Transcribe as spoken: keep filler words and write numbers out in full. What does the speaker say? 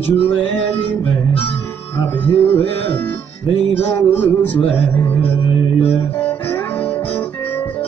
Vigilante man, I've been hearing name all over this land, yeah.